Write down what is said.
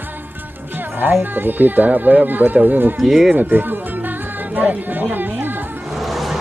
หาย ก็บ่ผิดแต่ไปเบิดเจ้ามีหมู่กินติ ยายเลี้ยงแม่บ่